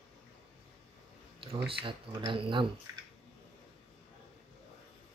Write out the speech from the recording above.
Terus 1 dan 6.